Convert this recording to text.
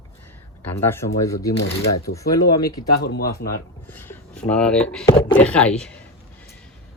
ঠান্ডার সময় যদি মরি যায়। তো পয়লাউ আমি কিতা করমু আপনারারে দেখাই।